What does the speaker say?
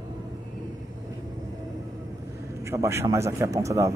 Deixa eu abaixar mais aqui a ponta da